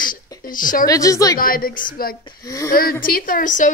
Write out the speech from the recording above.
sharper than I'd expect. Their teeth are so